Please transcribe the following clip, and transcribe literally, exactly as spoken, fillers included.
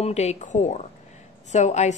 Decor. So I